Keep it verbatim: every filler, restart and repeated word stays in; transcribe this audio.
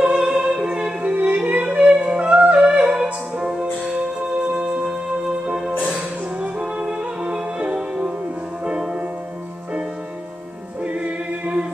Wir